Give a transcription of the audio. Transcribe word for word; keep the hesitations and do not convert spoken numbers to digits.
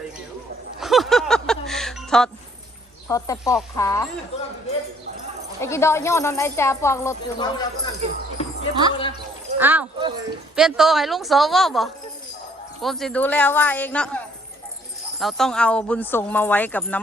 ถอด ถอดแต่ปอกขา ไอ้กี่ดอกยอดนอนไอจาปอกรถอยู่เนาะ ฮะ อ้าว เปลี่ยนตัวให้ลุงโสวบ่ ผมสิดูแลว่าเองเนาะ เราต้องเอาบุญส่งมาไว้กับน้ำ